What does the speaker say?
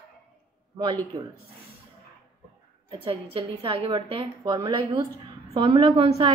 molecules. अच्छा जी, जल्दी से आगे बढ़ते हैं। Formula used, formula कौन सा?